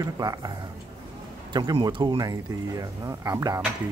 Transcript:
Rất là trong cái mùa thu này thì nó ảm đạm thì.